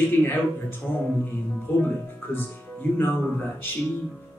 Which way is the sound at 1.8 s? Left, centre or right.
Left.